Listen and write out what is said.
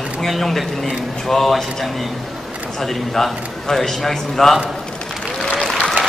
홍현용 대표님, 조화원 실장님 감사드립니다. 더 열심히 하겠습니다.